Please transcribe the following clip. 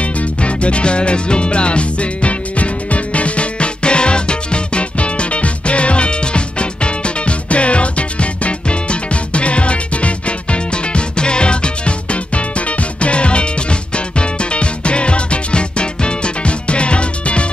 Que te deslumbra así.